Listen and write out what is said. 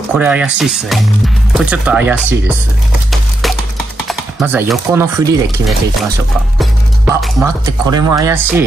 これ怪しいっすね。これちょっと怪しいです。まずは横の振りで決めていきましょうか。あ、待って、これも怪しい。